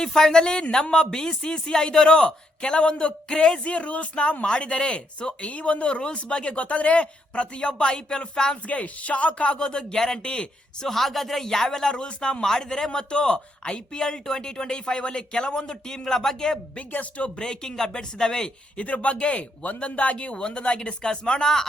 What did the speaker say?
Finally ನಮ್ಮ ಬಿಸಿಸಿಐದವರು ಕೆಲವೊಂದು crazy rules ನ ಮಾಡಿದ್ದಾರೆ. ಸೊ ಈ ಒಂದು ರೂಲ್ಸ್ ಬಗ್ಗೆ ಗೊತ್ತಾದ್ರೆ ಪ್ರತಿಯೊಬ್ಬ ಐಪಿಎಲ್ ಫ್ಯಾನ್ಸ್ಗೆ ಶಾಕ್ ಆಗೋದು ಗ್ಯಾರಂಟಿ. ಸೊ ಹಾಗಾದ್ರೆ ಯಾವೆಲ್ಲ ರೂಲ್ಸ್ ನ ಮಾಡಿದರೆ ಮತ್ತು ಐಪಿಎಲ್ 2025 ಅಲ್ಲಿ ಕೆಲವೊಂದು ಟೀಮ್ಗಳ ಬಗ್ಗೆ biggest breaking updates ಇದಾವೆ. ಇದ್ರ ಬಗ್ಗೆ ಒಂದೊಂದಾಗಿ ಒಂದೊಂದಾಗಿ ಡಿಸ್ಕಸ್ ಮಾಡೋಣ.